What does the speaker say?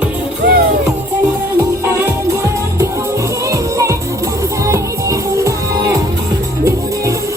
장난이 아니야. 용기내 망설이지 마. 눈을.